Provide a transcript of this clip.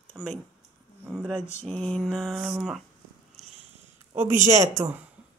Também. Andradina. Vamos lá. Objeto.